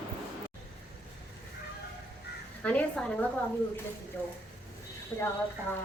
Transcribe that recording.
അങ്ങനെ സാധനങ്ങളൊക്കെ വാങ്ങി വീട്ടിലെത്തിട്ടോ.